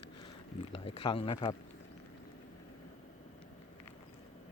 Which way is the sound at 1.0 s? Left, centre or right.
Centre.